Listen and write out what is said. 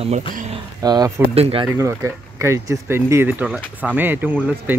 നമ്മൾ ഫുഡും കാര്യങ്ങളുമൊക്കെ കഴിച്ച് സ്പെൻഡ് ചെയ്തിട്ടുള്ള സമയം ഏറ്റവും കൂടുതൽ സ്പെൻഡ്.